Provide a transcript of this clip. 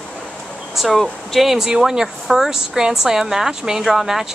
So, James, you won your first Grand Slam match, main draw match.